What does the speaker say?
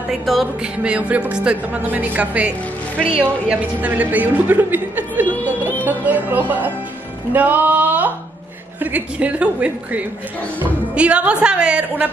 Y todo porque me dio frío porque estoy tomándome mi café frío y a Michi también le pedí uno, pero miren, se lo está tratando de robar. No, porque quiere la whipped cream. Y vamos a ver una